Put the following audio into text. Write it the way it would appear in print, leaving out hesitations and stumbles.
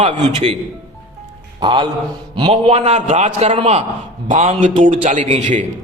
આવ્યું છે. હાલ મહુવાના રાજકારણમાં ભાંગતોડ ચાલી રહી છે.